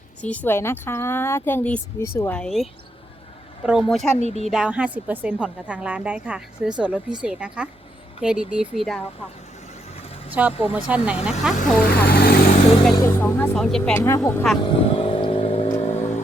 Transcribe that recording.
สีสวยนะคะ เครื่องดีสีสวย โปรโมชั่นดีๆ ดาวน์50%ผ่อนกับทางร้านได้ค่ะ ซื้อสดลดพิเศษนะคะ เครดิตดีฟรีดาวน์ค่ะ ชอบโปรโมชั่นไหนนะคะ โทรค่ะ 0872527856 ค่ะ